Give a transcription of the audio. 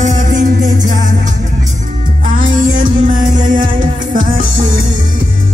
In the jar, I am my.